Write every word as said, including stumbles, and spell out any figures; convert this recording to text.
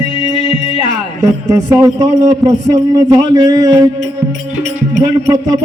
दत्त सावताळ प्रसन्न झाले, गणपत.